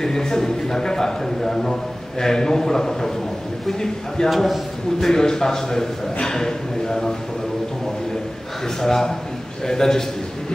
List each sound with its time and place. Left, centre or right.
0.0 s a man's voice: centre
4.2 s a man's voice: left
8.8 s a man's voice: centre